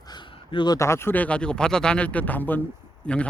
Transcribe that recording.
이거 다 수리해 가지고 바다 다닐 때도 한번 영상.